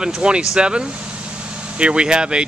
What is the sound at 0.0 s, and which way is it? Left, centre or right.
Speech, centre.